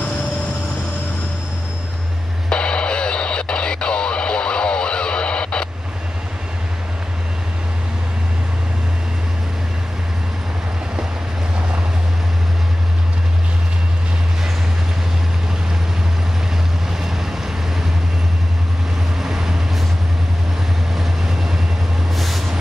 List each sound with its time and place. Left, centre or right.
2.5 s radio: centre
19.1 s vehicle: centre
20.9 s vehicle: centre